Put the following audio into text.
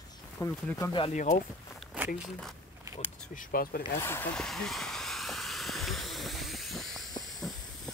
Kommen wir alle hier rauf. Denken. Und viel Spaß bei dem ersten Fenster.